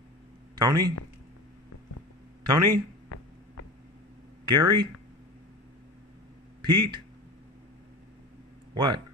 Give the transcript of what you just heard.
Tony? Tony? Gary? Pete? What?